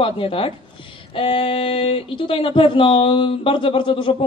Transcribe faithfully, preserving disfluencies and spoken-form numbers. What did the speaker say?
Dokładnie tak. I tutaj na pewno bardzo, bardzo dużo punktów.